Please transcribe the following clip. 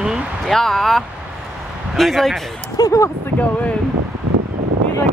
Yeah. He's like, he wants to go in. He's like,